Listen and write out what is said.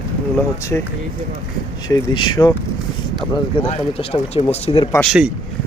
এগুলো হচ্ছে সেই দৃশ্য আপনাদেরকে দেখানোর চেষ্টা করছি। মসজিদের পাশেই।